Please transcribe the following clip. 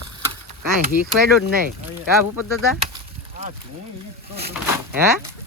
કાંઈ શીખવાડ્યું જ નહીં કા ભૂપત દાદા? હે?